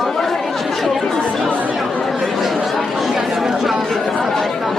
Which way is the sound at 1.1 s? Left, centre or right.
Centre.